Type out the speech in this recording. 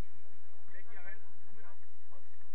Leki, a ver, número. 11.